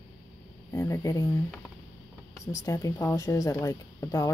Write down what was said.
And they're getting some stamping polishes at like $1.